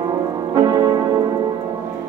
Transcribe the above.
(no speech)